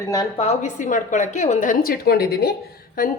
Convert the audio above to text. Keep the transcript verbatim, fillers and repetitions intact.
ನಾನು ಪಾವು ಬಿಸಿ ಮಾಡ್ಕೊಳ್ಳೋಕ್ಕೆ ಒಂದು ಹಂಚು ಇಟ್ಕೊಂಡಿದ್ದೀನಿ. ಹಂಚು.